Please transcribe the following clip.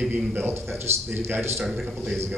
Being built. The guy just started a couple days ago.